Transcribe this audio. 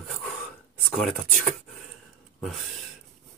なんかこう、救われたっていうか。